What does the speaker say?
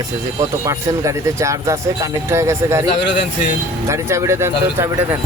যে কত পার্সেন্ট গাড়িতে চার্জ আছে, কানেক্ট হয়ে গেছে গাড়ি। গাড়ি চাবিটা দেন তো, চাবিটা দেন।